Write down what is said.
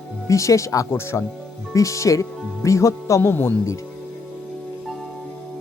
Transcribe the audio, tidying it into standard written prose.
বিশেষ আকর্ষণ, বিশ্বের বৃহত্তম মন্দির।